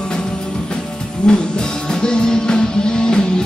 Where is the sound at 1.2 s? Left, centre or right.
Left.